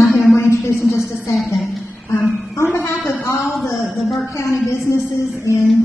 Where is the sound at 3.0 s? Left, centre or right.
Left.